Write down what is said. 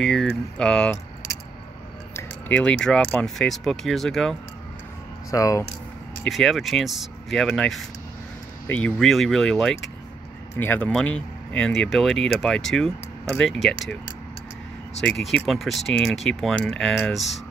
Weird daily drop on Facebook years ago. So if you have a chance, if you have a knife that you really, really like, and you have the money and the ability to buy two of it, get two. So you can keep one pristine and keep one as